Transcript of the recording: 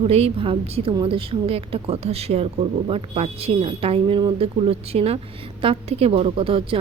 ধরেই ভাবছি তোমাদের সঙ্গে একটা কথা শেয়ার করব, বাট পাচ্ছি না, টাইমের মধ্যে কুলোচ্ছি না। তার থেকে বড় কথা হচ্ছে।